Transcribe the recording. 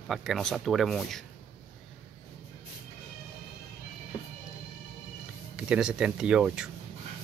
Para que no sature mucho. Aquí tiene 78.